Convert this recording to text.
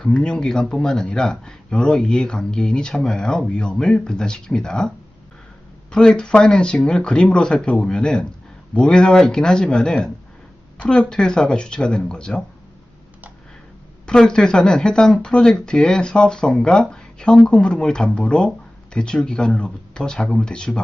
금융기관뿐만 아니라 여러 이해관계인이 참여하여 위험을 분산시킵니다. 프로젝트 financing을 그림으로 살펴보면은 모회사가 있긴 하지만은 프로젝트 회사가 주체가 되는 거죠. 프로젝트 회사는 해당 프로젝트의 사업성과 현금 흐름을 담보로 대출기관으로부터 자금을 대출받고.